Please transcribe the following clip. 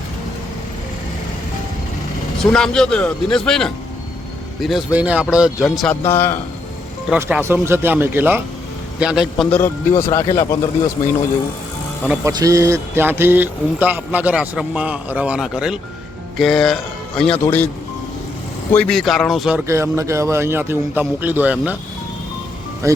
શું નામ છે દિનેશભાઈને? દિનેશભાઈને આપણે જનસાધના ટ્રસ્ટ આશ્રમ છે ત્યાં મેકેલા. ત્યાં કંઈક 15 દિવસ રાખેલા, 15 દિવસ મહિનો જેવું. અને પછી ત્યાંથી ઉમતા અપનાઘર આશ્રમમાં રવાના કરેલ કે અહીંયા થોડી કોઈ બી કારણોસર કે એમને કે હવે અહીંયાથી ઉમતા મોકલી દો એમને. અહીં.